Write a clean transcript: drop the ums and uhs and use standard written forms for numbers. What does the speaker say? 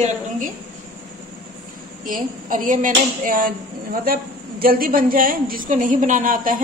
रख दूंगी ये। और ये मैंने मतलब जल्दी बन जाए, जिसको नहीं बनाना आता है।